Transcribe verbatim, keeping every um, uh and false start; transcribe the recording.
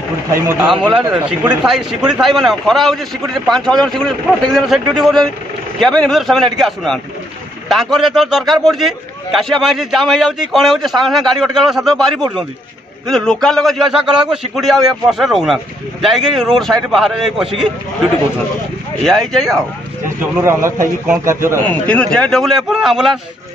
ଥାଇ ମଧ୍ୟ। Ambulance security ଥାଇ, ସିକ୍ୟୁରିଟି ଥାଇ ମାନେ ଖରା ହେଉଛି, ସିକ୍ୟୁରିଟି ପାଞ୍ଚ ଛଅ ଜଣ ସିକ୍ୟୁରିଟି ପ୍ରତ୍ୟେକ ଦିନ ସେଠି ଡ୍ୟୁଟି କରୁଛନ୍ତି। କେବେ ଭିତରେ ସେମାନେ ଏଠିକି ଆସୁନାହାନ୍ତି। ତାଙ୍କର ଯେତେବେଳେ ଦରକାର ପଡ଼ୁଛି, କାଶିଆ ପାଇଁ ଜାମ୍ ହେଇଯାଉଛି, କ'ଣ ହେଉଛି, ସାଙ୍ଗେ ସାଙ୍ଗେ ଗାଡ଼ି ଅଟକାଇଲା ସାଥେ ବାହାରି ପଡ଼ୁଛନ୍ତି। କିନ୍ତୁ ଲୋକାଲ ଲୋକ ଯିବା ଆସିବା କଲାବେଳକୁ ସିକ୍ୟୁରିଟି ଆଉ ଏ ବସରେ ରହୁନାହାନ୍ତି, ଯାଇକି ରୋଡ଼ ସାଇଡ଼୍ ବାହାରେ ଯାଇ ବସିକି ଡ୍ୟୁଟି କରୁଛନ୍ତି। ଏଇଆ ହେଇଛି ଆଜ୍ଞା। ଆଉ। ଡବ୍ଲ୍ୟୁର ଆମ୍ବୁଲାନ୍ସ ଥାଇକି କ'ଣ କାର୍ଯ୍ୟ? କିନ୍ତୁ ଜେ ଡବ୍ଲ୍ୟୁ ଏପର୍ଯ୍ୟନ୍ତ ଆମ୍ବୁଲାନ୍ସ।